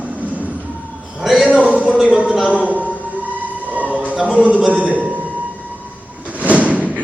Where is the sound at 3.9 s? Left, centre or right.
Right.